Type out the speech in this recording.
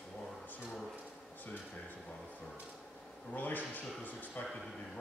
Water and sewer, city pays about a third. The relationship is expected to be